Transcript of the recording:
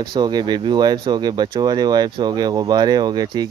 हो गए, baby wipes हो गए, बच्चों वाले वाइप्स हो गए, गुब्बारे हो गए, ठीक।